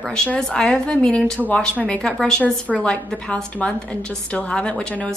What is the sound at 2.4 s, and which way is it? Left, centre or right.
A woman's voice, left.